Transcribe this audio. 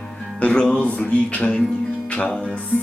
Rozliczeń czas.